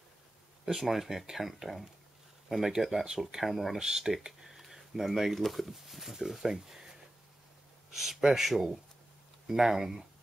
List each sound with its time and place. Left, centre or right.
0.7 s speech: centre
2.5 s speech: right
3.4 s speech: centre
3.7 s speech: centre
4.4 s a sound: centre
5.3 s speech: centre
7.9 s speech: centre